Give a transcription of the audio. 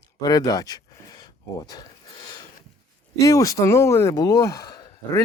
Передач. От. І встановлене було.